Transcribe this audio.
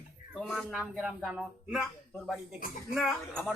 তোমার নাম গ্রাম জানো? না। তোর বাড়ি দেখি? না। আমার।